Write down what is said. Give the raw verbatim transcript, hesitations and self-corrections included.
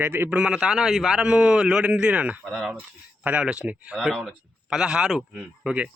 అయితే ఇప్పుడు మన తాన ఈ వారము లోడ్ ఎన్ని నాన్న? పదహారు ఆవులు వచ్చింది. పదహారు వచ్చినాయి. పదహారు ఆవులు వచ్చింది. పదహారు. ఉమ్. ఓకే.